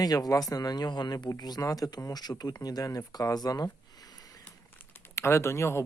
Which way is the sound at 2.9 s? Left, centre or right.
Left.